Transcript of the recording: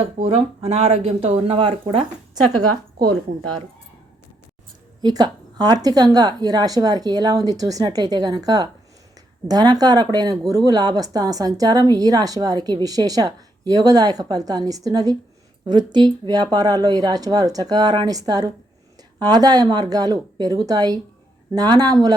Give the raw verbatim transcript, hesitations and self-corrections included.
పూర్వం అనారోగ్యంతో ఉన్నవారు కూడా చక్కగా కోలుకుంటారు. ఇక ఆర్థికంగా ఈ రాశి వారికి ఎలా ఉంది చూసినట్లయితే కనుక ధనకారకుడైన గురువు లాభస్థాన సంచారం ఈ రాశి వారికి విశేష యోగదాయక ఫలితాన్ని ఇస్తున్నది. వృత్తి వ్యాపారాల్లో ఈ రాశివారు చక్కగా రాణిస్తారు. ఆదాయ మార్గాలు పెరుగుతాయి. నానా మూల.